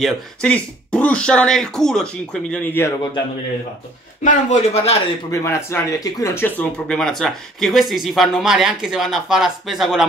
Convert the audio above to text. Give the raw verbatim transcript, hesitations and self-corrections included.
Euro. Se li sprusciano nel culo cinque milioni di euro col danno che gli avete fatto. Ma non voglio parlare del problema nazionale, perché qui non c'è solo un problema nazionale, che questi si fanno male anche se vanno a fare la spesa con la